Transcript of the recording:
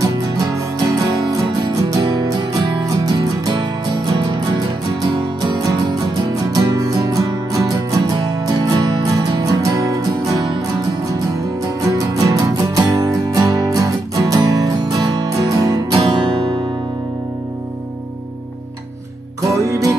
恋人。